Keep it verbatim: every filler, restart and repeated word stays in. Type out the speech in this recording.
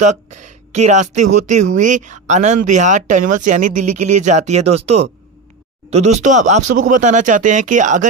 तक के रास्ते होते हुए आनंद विहार टर्मिनस यानी दिल्ली के लिए जाती है दोस्तों। तो दोस्तों अब आप सबको बताना चाहते हैं कि अगर।